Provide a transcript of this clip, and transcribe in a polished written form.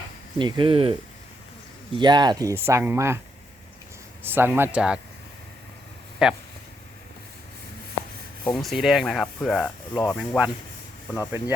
นี่คือยาที่สั่งมาจากแอป ผงสีแดงนะครับ เพื่อล่อแมงวันเพิ่นว่าเป็นยา